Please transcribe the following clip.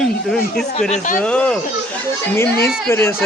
তুমি মিস করেছো, তুমি মিস করেছো।